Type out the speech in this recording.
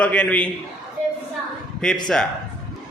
કેનવી? ફેફસા.